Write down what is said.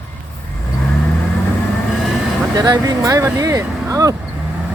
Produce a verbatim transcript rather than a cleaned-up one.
มันจะได้วิ่งไหมวันนี้ เอา